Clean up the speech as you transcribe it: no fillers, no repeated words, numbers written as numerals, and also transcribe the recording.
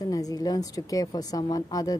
As he learns to care for someone other.